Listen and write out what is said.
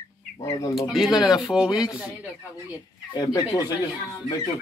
These one are 4 weeks. And make sure.